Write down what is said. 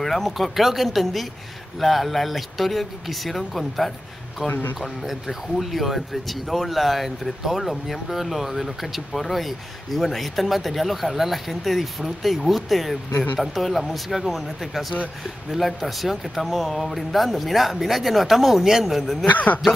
Logramos, creo que entendí la historia que quisieron contar entre Julio, entre Chirola, entre todos los miembros de los Cachiporros y bueno, ahí está el material, ojalá la gente disfrute y guste tanto de la música como en este caso de la actuación que estamos brindando. Mira, mira, ya nos estamos uniendo, ¿entendés? Yo